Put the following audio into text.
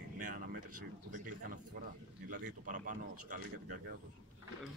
Νέα αναμέτρηση που δεν κλήθηκαν αυτή τη φορά. Δηλαδή το παραπάνω σκαλί για την καριέρα τους.